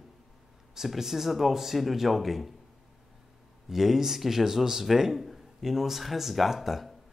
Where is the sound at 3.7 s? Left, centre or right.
Centre.